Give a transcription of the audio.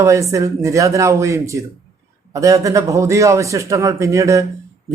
വയസ്സിൽ നിര്യാതനാവുകയും ചെയ്തു. അദ്ദേഹത്തിന്റെ ഭൗതിക അവശിഷ്ടങ്ങൾ പിന്നീട്.